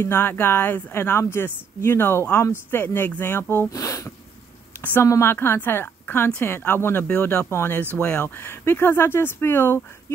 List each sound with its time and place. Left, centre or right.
0.0 s speech: left
3.7 s speech: left
5.2 s speech: left
7.9 s speech: centre
8.2 s speech: left